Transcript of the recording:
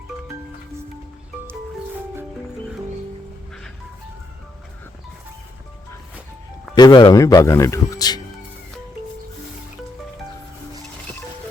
এবার আমি বাগানে ঢুকছি।